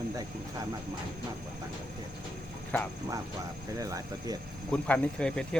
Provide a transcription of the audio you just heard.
มันได้คุณค่ามากมายมากกว่าต่างประเทศ ครับ มากกว่าไปหลายๆประเทศ คุณพันธ์นี่เคยไปเที่ยว